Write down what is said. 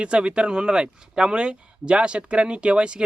वितरण होणार आहे. त्यामुळे ज्या शेतकऱ्यांनी KYC.